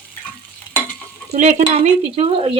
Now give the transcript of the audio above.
তুলে এখানে আমি কিছু।